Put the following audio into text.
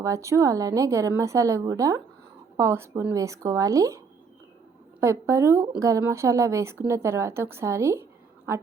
అలానే గరం మసాలా కూడా పావు స్పూన్ వేసుకోవాలి. పెప్పరు గరం మసాలా వేసుకున్న తర్వాత ఒకసారి అటు.